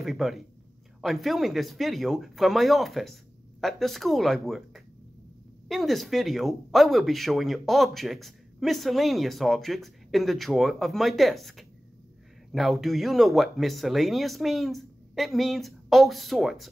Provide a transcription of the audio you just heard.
Everybody. I'm filming this video from my office at the school I work. In this video, I will be showing you objects, miscellaneous objects, in the drawer of my desk. Now, do you know what miscellaneous means? It means all sorts.